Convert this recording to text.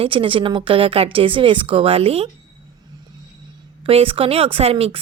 చిన్న చిన్న ముక్కలుగా కట్ చేసి వేసుకోవాలి. వేసుకొని ఒకసారి మిక్స్.